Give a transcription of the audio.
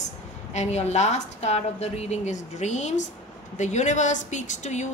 And your last card of the reading is Dreams. The universe speaks to you.